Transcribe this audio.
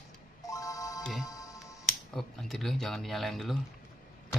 Oke. Oh, nanti dulu, jangan dinyalain dulu.